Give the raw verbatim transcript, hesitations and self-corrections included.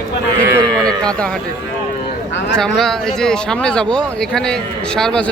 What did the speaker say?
কি পরিমাণে কাদা হাটে। আচ্ছা, আমরা এই যে সামনে যাব, এখানে সার বাছুর।